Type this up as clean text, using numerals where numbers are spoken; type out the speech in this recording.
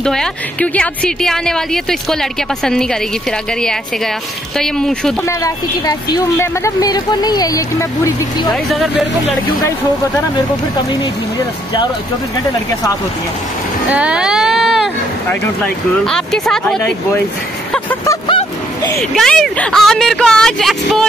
धोया, क्योंकि अब सीटी आने वाली है तो इसको लड़कियां पसंद नहीं करेगी फिर अगर ये ऐसे गया तो ये मुंह शुद्ध। मैं वैसी की वैसी हूँ, मैं मतलब मेरे को नहीं है ये कि मैं बुरी दिखी हूँ। अगर मेरे को लड़कियों का ही शौक होता है ना, मेरे को फिर कमी नहीं थी, मुझे 24 घंटे लड़कियां साथ होती हैं। I don't like girls. आपके साथ I like boys. Guys आप मेरे को आज एक्सपोज।